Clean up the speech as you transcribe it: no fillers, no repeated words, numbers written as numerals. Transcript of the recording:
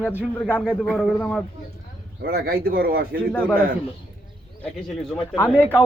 এত সুন্দর গান গাইতে পারো, এটা আমার ওরা গাইতে পারো, শিল্পী তোর না। চিন্তার বাইরে ছিল। একই শিল্পী জমাইতে। আমি এই।